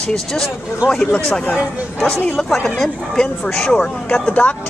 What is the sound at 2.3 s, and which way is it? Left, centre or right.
Speech, centre.